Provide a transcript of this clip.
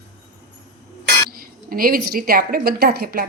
અને એવી જ રીતે આપણે બધા થેપલા.